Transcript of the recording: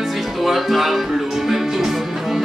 Sich dort am Blumenduft.